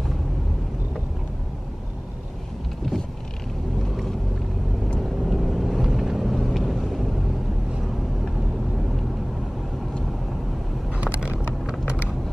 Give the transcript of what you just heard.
(no speech)